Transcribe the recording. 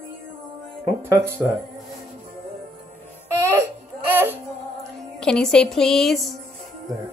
Don't touch that. Can you say please? There.